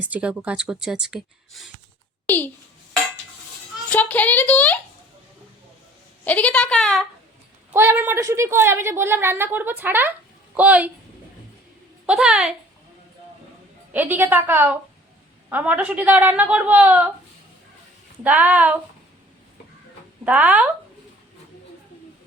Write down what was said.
মিস্ত্রি কাকু কাজ করছে আজকে। সব খেয়ে নিলি তুই? এদিকে তাকা। কই আমার মটরশুঁটি কই? আমি যে বললাম রান্না করব ছাড়া, কই? কোথায়? এদিকে তাকাও। আমার মটরশুঁটি দাও, রান্না করব। দাও দাও।